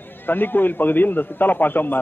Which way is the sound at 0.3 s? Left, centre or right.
Left.